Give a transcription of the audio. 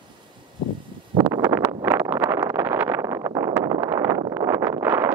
(no speech)